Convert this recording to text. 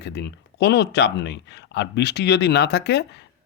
দিন, কোনো চাপ নেই। আর বৃষ্টি যদি না থাকে।